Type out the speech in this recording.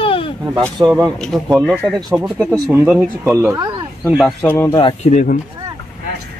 ମାନେ ବାସ ବାବାଙ୍କ କଲରଟା ଦେଖ, ସବୁଠୁ କେତେ ସୁନ୍ଦର ହେଇଛି କଲର। ମାନେ ବାସ ବାବାଙ୍କ ଆଖି ଦେଖୁନି।